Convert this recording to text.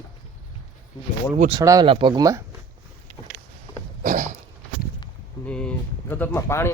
ઓલબૂટ ચડાવેલા પગમાં ને ગદપમાં પાણી.